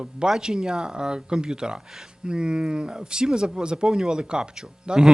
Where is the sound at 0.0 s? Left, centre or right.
Centre.